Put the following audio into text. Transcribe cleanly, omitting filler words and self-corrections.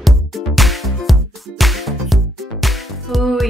Ooh,